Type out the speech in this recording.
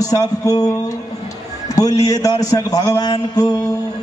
सबको, बोलिए दर्शक भगवानको।